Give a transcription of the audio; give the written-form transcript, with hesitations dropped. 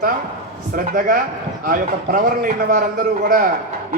శ్రద్ధగా ఆ యొక్క ప్రవరణ విన్న వారందరూ కూడా.